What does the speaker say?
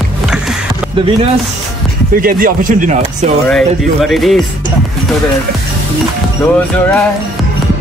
The winners will get the opportunity now. So let's go. Alright, this is what it is. Close your eyes.